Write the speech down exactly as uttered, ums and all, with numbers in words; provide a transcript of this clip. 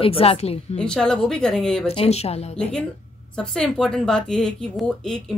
Exactly. इंशाल्लाह वो भी करेंगे ये बच्चे। इंशाल्लाह। लेकिन सबसे इम्पोर्टेंट बात ये है कि वो एक।